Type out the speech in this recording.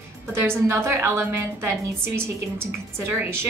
But there's another element that needs to be taken into consideration.